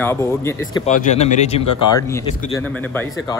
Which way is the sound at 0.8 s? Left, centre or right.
Left.